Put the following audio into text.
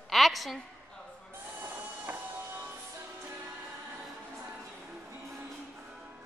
Action.